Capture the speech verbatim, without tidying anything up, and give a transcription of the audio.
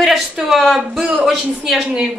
Говорят, что был очень снежный.